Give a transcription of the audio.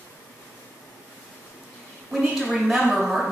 We need to remember Martin